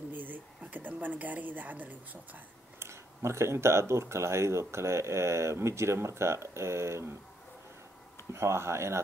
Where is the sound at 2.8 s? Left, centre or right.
Right.